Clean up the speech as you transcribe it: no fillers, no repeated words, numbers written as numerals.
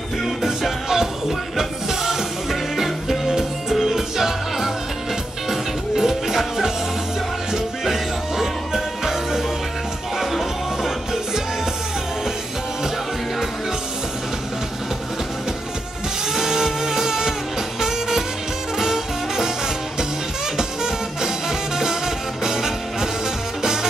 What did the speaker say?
Oh, when the sun refuses to shine. We got to Johnny, to be in that